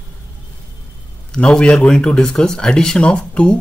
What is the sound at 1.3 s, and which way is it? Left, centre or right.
Speech, centre.